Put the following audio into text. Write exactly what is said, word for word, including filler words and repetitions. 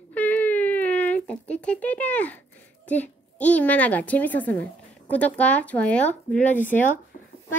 음, 따뜻해져라. 이 만화가 재밌었으면 구독과 좋아요 눌러주세요.